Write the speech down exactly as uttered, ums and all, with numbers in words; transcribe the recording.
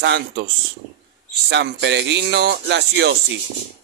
Santos. San Peregrino Laziosi.